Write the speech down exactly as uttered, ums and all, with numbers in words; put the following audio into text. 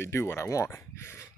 Do what I want.